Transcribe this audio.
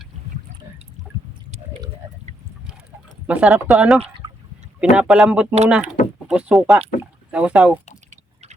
Masarap to ano. Pinapalambot muna. Tapos suka. Sausaw.